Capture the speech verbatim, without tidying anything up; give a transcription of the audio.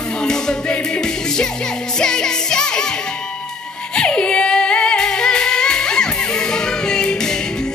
Come on over, baby, we can shake, shake, shake. Yeah.